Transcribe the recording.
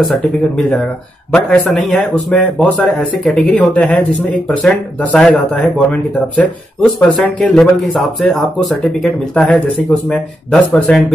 Certificate मिल जाएगा, but ऐसा नहीं है। उसमें बहुत सारे ऐसे कैटेगरी होते हैं जिसमें एक परसेंट दर्शाया जाता है गवर्नमेंट की तरफ से, उस परसेंट के लेवल के हिसाब से आपको सर्टिफिकेट मिलता है। जैसे कि उसमें 10%,